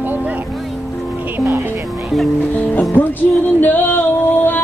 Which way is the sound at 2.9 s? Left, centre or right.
Left.